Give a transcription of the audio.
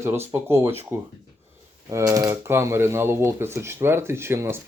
Розпаковочку камери на Lovol 504, чим нас